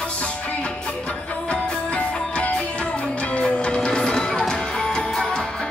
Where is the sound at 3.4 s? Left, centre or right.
Left.